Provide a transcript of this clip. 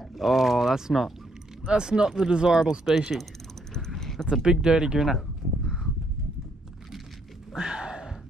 Oh, that's not the desirable species. That's a big dirty grinner.